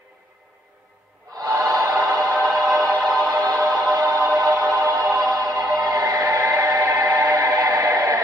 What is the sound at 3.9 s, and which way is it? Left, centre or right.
Music, right.